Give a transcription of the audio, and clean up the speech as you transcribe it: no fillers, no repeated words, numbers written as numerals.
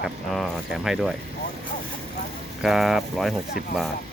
ครับอ๋อแถมให้ด้วย ครับ160 บาท